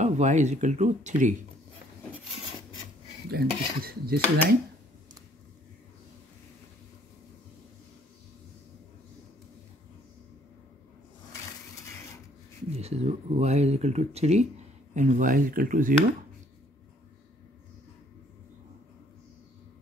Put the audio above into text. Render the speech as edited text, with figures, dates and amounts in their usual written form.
Y is equal to 3. Then this is this line. This is y is equal to 3 and y is equal to 0.